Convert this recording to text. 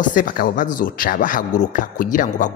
Bose bakaba bazoca bahaguruka kugira ngo.